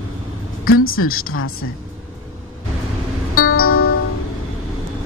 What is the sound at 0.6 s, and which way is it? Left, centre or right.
A woman's voice, left.